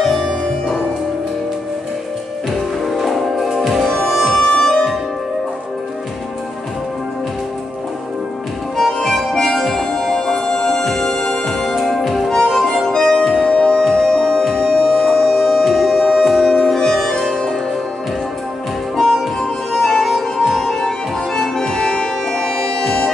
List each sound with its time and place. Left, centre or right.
0.2 s music: centre
3.0 s music: centre
8.7 s music: centre
9.3 s harmonica: centre
9.9 s music: centre
12.3 s music: centre
13.5 s music: left
13.7 s music: centre
16.7 s music: centre
20.0 s music: centre